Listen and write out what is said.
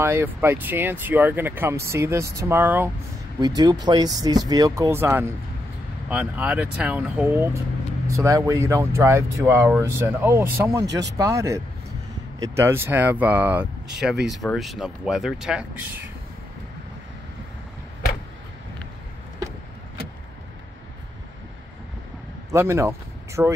If by chance you are going to come see this tomorrow, we do place these vehicles on out-of-town hold, so that way you don't drive 2 hours and, oh, someone just bought it. It does have Chevy's version of WeatherTex. Let me know. Troy.